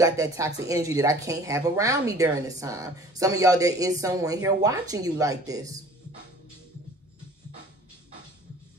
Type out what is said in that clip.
Got that toxic energy that I can't have around me during this time. Some of y'all, there is someone here watching you like this.